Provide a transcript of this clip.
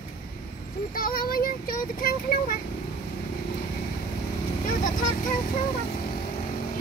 ខ្ញុំតមកវិញចូលទៅខាងក្នុងបាទចូលទៅថតខាងក្នុងបាទ។